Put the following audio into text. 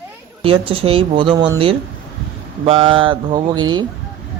এটি হচ্ছে সেই বৌদ্ধ মন্দির বা ধৌবগিরি।